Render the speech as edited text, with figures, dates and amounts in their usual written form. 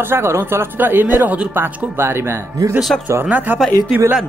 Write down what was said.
चर्चा गरौँ चलचित्र ए मेरो हजुर 5 को बारेमा। निर्देशक झरना थापा यति बेला।